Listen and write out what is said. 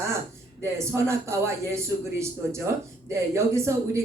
네, 선악과와 예수 그리스도죠. 네, 여기서 우리.